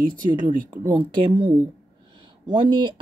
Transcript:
Èyí tí Olórí Rónkẹ́ mú o. Wọ́n ní.